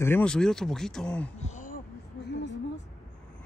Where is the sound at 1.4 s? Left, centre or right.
Left.